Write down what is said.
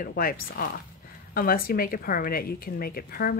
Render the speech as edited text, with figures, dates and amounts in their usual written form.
It wipes off. Unless you make it permanent, you can make it permanent.